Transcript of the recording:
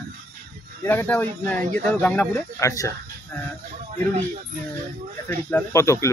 এর আগেটা ওই ইয়েতে হলো গাংনাপুরে। আচ্ছা। এরুলি অ্যাথলেটিক ক্লাবে। কত কিলো?